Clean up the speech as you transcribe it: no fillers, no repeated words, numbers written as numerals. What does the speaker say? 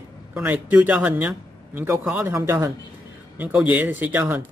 Câu này chưa cho hình nhá. Những câu khó thì không cho hình, những câu dễ thì sẽ cho hình.